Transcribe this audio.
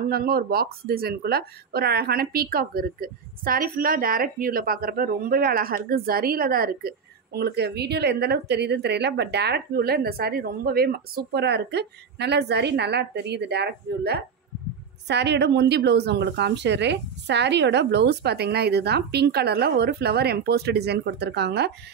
அங்கங்கே ஒரு பாக்ஸ் டிசைனுக்குள்ளே ஒரு அழகான பீகாக் இருக்குது. சாரி ஃபுல்லாக டேரக்ட் வியூவில் பார்க்குறப்ப ரொம்பவே அழகாக இருக்குது. ஜரியில் தான் இருக்குது. உங்களுக்கு வீடியோவில் எந்த அளவுக்கு தெரியுதுன்னு தெரியல, பட் டேரக்ட் வியூவில் இந்த சாரீ ரொம்பவே சூப்பராக இருக்குது. நல்லா ஜரி நல்லா தெரியுது டேரக்ட் வியூவில். சாரியோட முந்தி ப்ளவுஸ் உங்களுக்கு காமிச்சிடுறேன். சாரியோட ப்ளவுஸ் பார்த்தீங்கன்னா இதுதான். பிங்க் கலரில் ஒரு flower embossed design கொடுத்துருக்காங்க.